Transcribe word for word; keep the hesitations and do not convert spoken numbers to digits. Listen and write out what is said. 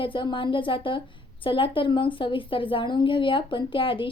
मानलं जातं. चला तर मग सविस्तर जाणून घेऊया, पण त्याआधी.